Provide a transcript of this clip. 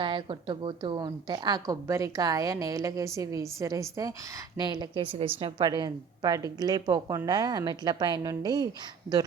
కొట్టబోతూ ఉంటే ఆ కొబ్బరికాయ నేలకేసి విసిరేస్తే, నేలకేసి వేసిన పగిలిపోకుండా మెట్లపై నుండి.